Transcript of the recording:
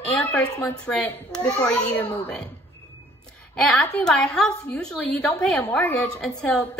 And first month's rent before you even move in. And after you buy a house, usually you don't pay a mortgage until